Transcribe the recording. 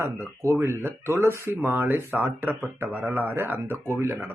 அந்த கோவிலில் துளசி மாலை சாற்றப்பட்ட வரலாறு அந்த கோவிலில் நடந்தது.